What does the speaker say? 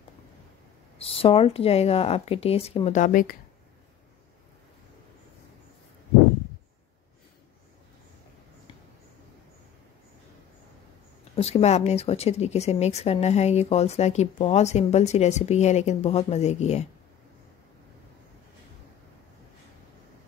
Salt जाएगा आपके test के मुताबिक। उसके बाद आपने इसको अच्छे तरीके से मिक्स करना है। ये कोलस्ला की बहुत सिंपल सी रेसिपी है लेकिन बहुत मज़े की है।